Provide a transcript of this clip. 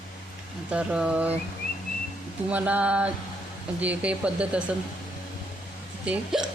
तर तुम्हाला जे काही पद्धत असेल ते.